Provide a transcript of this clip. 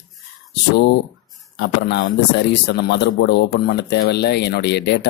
So அப்புறம் நான் வந்து சர்வீஸ் அந்த மதர் போர்டை ஓப்பன் பண்ண தேவையில்லை. என்னுடைய டேட்டா.